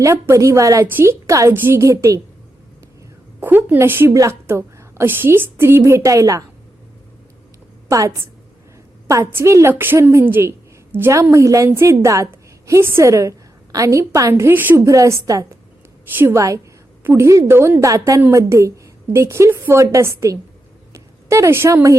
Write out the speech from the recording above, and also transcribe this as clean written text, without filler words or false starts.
परिवाराची काळजी घेते. खूप नशीब लागतं अशी स्त्री भेटायला. 5. पाचवे लक्षण म्हणजे ज्या महिलांचे दात हे सरळ आणि पांढरे शुभ्र असतात, शिवाय पुढील दोन दातांमध्ये देखील फट असते, तर अशा महिला.